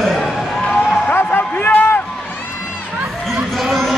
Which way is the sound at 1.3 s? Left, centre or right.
Left.